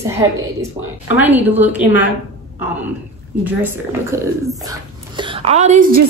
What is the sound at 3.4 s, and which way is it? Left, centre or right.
Speech, centre.